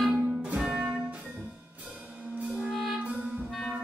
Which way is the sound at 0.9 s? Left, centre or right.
Centre.